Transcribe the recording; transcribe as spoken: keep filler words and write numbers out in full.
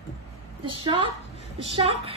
The shark, the shark.